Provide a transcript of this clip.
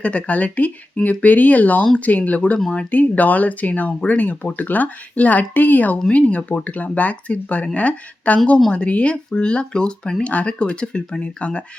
கழட்டி நீங்கள் பெரிய லாங் செயினில் கூட மாட்டி டாலர் செயினாகவும் கூட நீங்கள் போட்டுக்கலாம். இல்லை அட்டிகையாகவுமே நீங்கள் போட்டுக்கலாம். பேக் சைட் பாருங்கள், தங்கம் மாதிரியே ஃபுல்லாக க்ளோஸ் பண்ணி அரக்கு வச்சு ஃபில் பண்ணியிருக்காங்க.